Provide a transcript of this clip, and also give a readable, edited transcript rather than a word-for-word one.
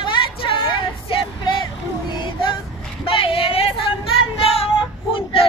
Siempre unidos, vayamos andando juntos.